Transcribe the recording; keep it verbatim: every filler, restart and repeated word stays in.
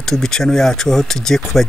YouTube channel yacu, aho tugiye kuba.